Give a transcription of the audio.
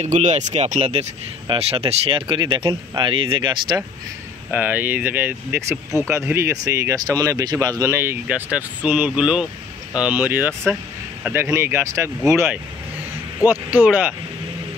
গুলো আজকে আপনাদের সাথে শেয়ার করি। দেখেন, আর এই যে গাছটা, এই জায়গায় দেখছি পোকা ধরে গেছে, এই গাছটা মনে হয় বেশি বাঁচবে না, এই গাছটার চুমুরগুলো মরে যাচ্ছে। আর দেখেন এই গাছটার গোড়ায় কতটা।